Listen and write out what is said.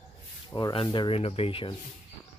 Or under renovation.